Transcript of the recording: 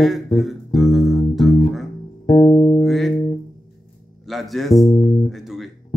Ré, La dyèz, e do, ré.